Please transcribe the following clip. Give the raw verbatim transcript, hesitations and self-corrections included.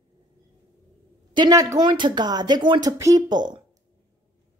They're not going to God. They're going to people.